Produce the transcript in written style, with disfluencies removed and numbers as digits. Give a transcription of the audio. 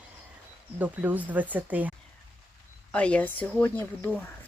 До плюс 20. А я сьогодні буду.